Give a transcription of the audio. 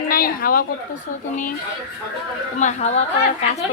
নাই, হাওয়া করতেছো তুমি, তোমার হাওয়া করার কাজ।